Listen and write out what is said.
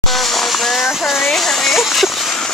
Hurry, hurry.